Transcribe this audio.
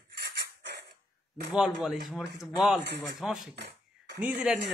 বল বল, এই সময় কিছু বল, তুই বল, সমস্যা কি? নিজেরা নিজেরা।